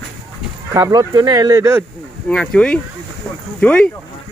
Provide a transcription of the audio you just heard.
ขับรถจุแน่เลยเด้องาจุย จุย